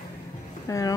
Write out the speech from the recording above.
I don't